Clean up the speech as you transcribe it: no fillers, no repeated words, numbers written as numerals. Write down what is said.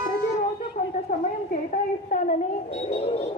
ప్రతిరోజు కొంత సమయం కేటాయిస్తానని.